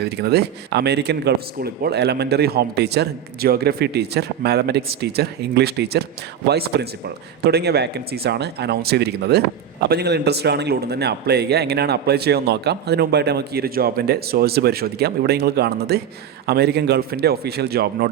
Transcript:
ചെയ്തിരിക്കുന്നത്. American Gulf school ഇപ്പോൾ elementary home teacher, geography teacher, mathematics teacher, English teacher, vice principal തുടങ്ങിയ vacancies ആണ് announce ചെയ്തിരിക്കുന്നത്. അപ്പോൾ നിങ്ങൾ ഇൻട്രസ്റ്റഡ് ആണെങ്കിൽ ഉടൻ തന്നെ അപ്ലൈ ചെയ്യുക. എങ്ങനെയാണ് അപ്ലൈ ചെയ്യുമെന്ന് നോക്കാം. അതിന് മുമ്പായിട്ട് നമുക്ക് ഈ ഒരു ജോബിന്റെ സോഴ്സ് പരിശോധിക്കാം. ഇവിടെ നിങ്ങൾ കാണുന്നത് അമേരിക്കൻ ഗൾഫിന്റെ official job.